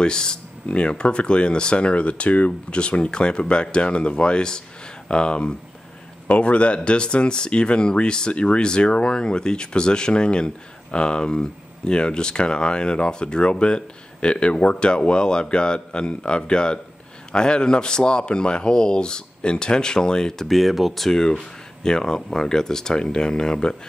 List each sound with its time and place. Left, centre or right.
0.0 s speech: centre
20.4 s speech: centre